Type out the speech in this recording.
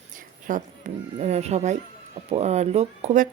সবাই লোক খুব।